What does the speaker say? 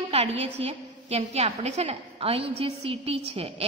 કાઢીએ છીએ? કેમ કે આપણે છે ને અહીં જે સીટી છે.